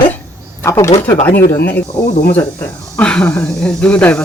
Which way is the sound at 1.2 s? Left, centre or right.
Left.